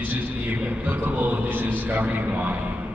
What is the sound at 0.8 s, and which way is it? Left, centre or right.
A man's voice, right.